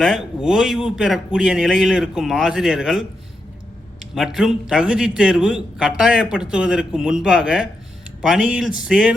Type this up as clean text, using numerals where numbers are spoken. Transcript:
ஓய்வு பெறக்கூடிய நிலையில் இருக்கும் ஆசிரியர்கள் மற்றும் தகுதி தேர்வு கட்டாயப்படுத்துவதற்கு முன்பாக பணியில்.